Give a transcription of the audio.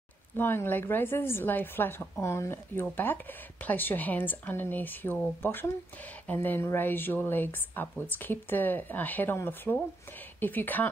Lying leg raises, lay flat on your back, place your hands underneath your bottom and then raise your legs upwards. Keep the head on the floor. If you can't